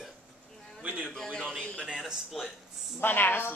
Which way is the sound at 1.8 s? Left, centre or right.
Centre.